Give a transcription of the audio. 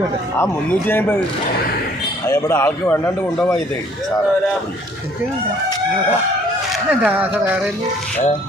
ആ 350 അത് ഇവിടെ ആൾക്ക് വേണ്ടാണ്ട് കൊണ്ടുപോവാ ഇത് സാധനം. എന്താ വേറെ? ഏ?